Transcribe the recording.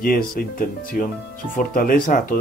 De intención, su fortaleza a toda